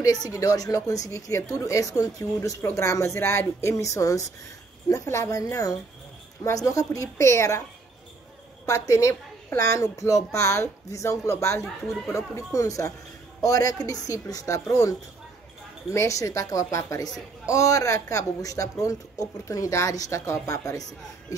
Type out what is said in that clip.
Es sigidoris, bu na konsigi kria tudu es konteudus, programas di radiu, emisons. N na falaba nau, mas no ka pudi pera pa tene planu global, vizon global di tudu, pa no pudi kunsa. Ora ki disipulu sta prontu, mestre ta kaba pa aparesi. Ora ku abo bu sta prontu, oportunidadis ta kaba pa aparesi.